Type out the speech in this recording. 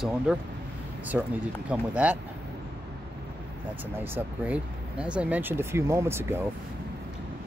Cylinder. Certainly didn't come with that. That's a nice upgrade. And as I mentioned a few moments ago,